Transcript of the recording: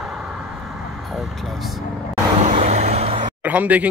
Out class. और हम देखेंगे।